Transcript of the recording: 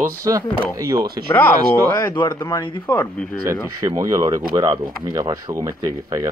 Però. E io se ci Bravo, riesco. Edward Mani di Forbice. Senti, scemo, io l'ho recuperato, mica faccio come te che fai.